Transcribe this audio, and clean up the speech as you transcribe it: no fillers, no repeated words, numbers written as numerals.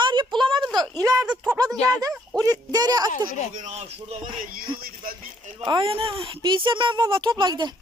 Arayıp bulamadım da ileride topladım geldim. Oraya dereye attım. Bugün abi şurada var ya yığılıydı, ben bir elma. Ay ana. Bilsem ben valla topla gidelim.